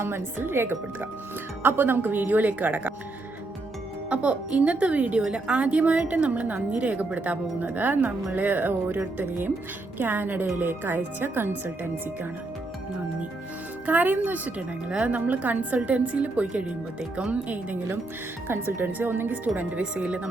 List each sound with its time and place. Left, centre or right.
0.0 s a woman's voice: right
4.1 s a woman's voice: right
10.0 s a woman's voice: right
13.8 s a woman's voice: right
14.8 s a woman's voice: centre
15.1 s a woman's voice: right
18.4 s speech: right
19.8 s a woman's voice: right